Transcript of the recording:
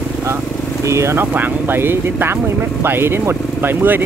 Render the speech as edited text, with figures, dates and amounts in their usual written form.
Đó. Thì nó khoảng 7 đến 80 m, 7 đến 1 70 đến.